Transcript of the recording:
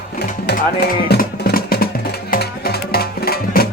आणि.